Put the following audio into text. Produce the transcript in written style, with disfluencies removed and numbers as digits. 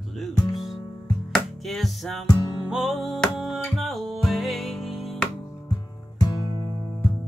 Blues. 'Cause I'm on my way.